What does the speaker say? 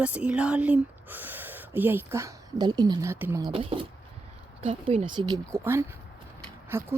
Sa ilalim. Ayay ka. Dalin na natin, mga bay. Kapoy na sige kuan. Hako.